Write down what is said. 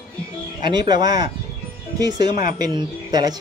อันนี้แปลว่า ที่ซื้อมาเป็นแต่ละ